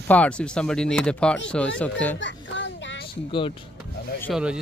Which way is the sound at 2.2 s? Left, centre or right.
Left.